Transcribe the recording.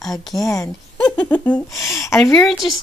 again. And if you're interested